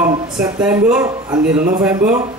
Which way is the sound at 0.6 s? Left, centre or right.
Centre.